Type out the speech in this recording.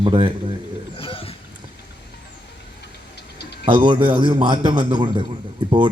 നമ്മുടെ അതുകൊണ്ട് അതിന് മാറ്റം വന്നുകൊണ്ട് ഇപ്പോൾ.